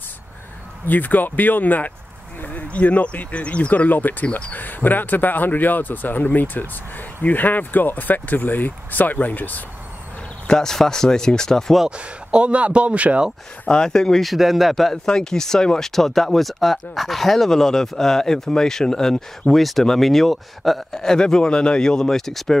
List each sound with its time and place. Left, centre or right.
0.8 s speech: left
10.5 s speech: centre
12.0 s speech: right
13.7 s speech: centre
14.2 s speech: centre